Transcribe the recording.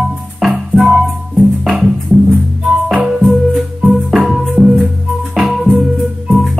(no speech)